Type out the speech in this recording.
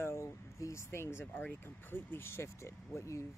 So these things have already completely shifted. What you've